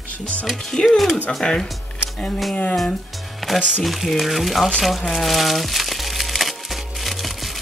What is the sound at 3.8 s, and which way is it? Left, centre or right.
Speech, centre.